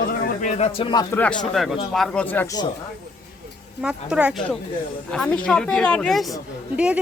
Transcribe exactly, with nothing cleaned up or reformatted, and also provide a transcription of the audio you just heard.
পেয়ে যাচ্ছেন মাত্র একশো টাকা গজ, পার গজে একশো। মাত্র একশো। আমি শপের অ্যাড্রেস দিয়ে।